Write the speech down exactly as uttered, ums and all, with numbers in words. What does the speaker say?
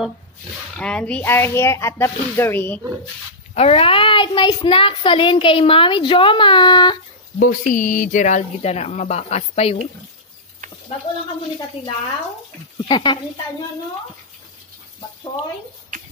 And we are here at the piggery. Alright, may snacks salin kay Mami Joma. Bossy Gerald kita na ang mabakas pa yun. Bago lang kamo ni Katilaw. Panita nyo, ano? Bakchoy.